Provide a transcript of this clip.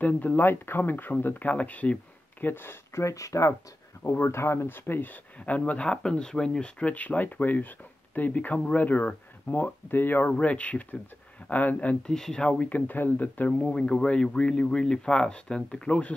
Then the light coming from that galaxy gets stretched out over time and space. And what happens when you stretch light waves, they become redder, more, they are redshifted. And this is how we can tell that they're moving away really, really fast. And the closest